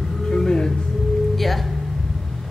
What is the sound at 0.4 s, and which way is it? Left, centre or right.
Music, left.